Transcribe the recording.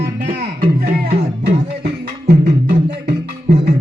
பதவியும் கல்லடி.